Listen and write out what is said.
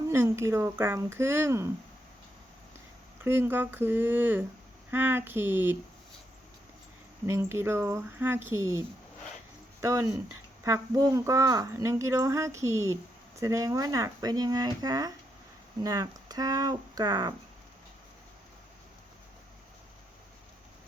1 กิโลกรัมครึ่ง ครึ่งก็คือ 5 ขีด 1 กิโล 5 ขีด ต้นผักบุ้งก็ 1 กิโล 5 ขีด แสดงว่าหนักเป็นยังไงคะ หนักเท่ากับ